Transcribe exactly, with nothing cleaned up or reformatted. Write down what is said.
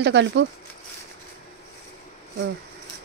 కలుపు.